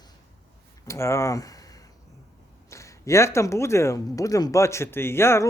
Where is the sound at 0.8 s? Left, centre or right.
Left.